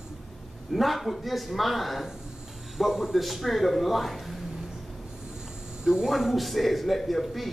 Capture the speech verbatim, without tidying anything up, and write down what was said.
Not with this mind, but with the spirit of life. The one who says, let there be,